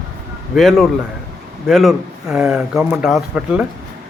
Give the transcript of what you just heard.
Vellore government ஹாஸ்பிட்டலில்.